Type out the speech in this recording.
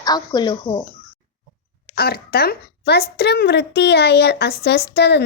അകുലുഹു. അർത്ഥം: വസ്ത്രം വൃത്തിയായാൽ അസ്വസ്ഥത.